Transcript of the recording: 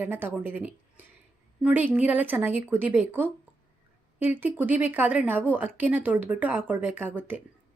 ತಗೊಂಡಿದ್ದೀನಿ. ನೋಡಿ, ಈಗ ನೀರೆಲ್ಲ ಚೆನ್ನಾಗಿ ಕುದಿಬೇಕು. ಈ ರೀತಿ ಕುದಿಬೇಕಾದ್ರೆ ನಾವು ಅಕ್ಕಿನ ತೊಳೆದ್ಬಿಟ್ಟು ಹಾಕ್ಕೊಳ್ಬೇಕಾಗುತ್ತೆ.